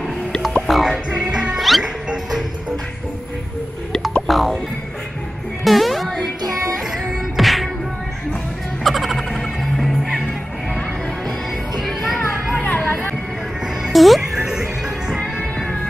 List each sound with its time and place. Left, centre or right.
0.6 s music: centre
1.1 s music: right
1.6 s music: centre
4.3 s music: centre
5.6 s music: centre
8.8 s music: centre
11.8 s music: centre
12.6 s music: left
13.9 s music: centre
14.4 s music: centre